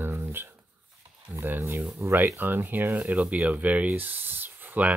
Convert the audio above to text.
And then you write on here. It'll be a very flat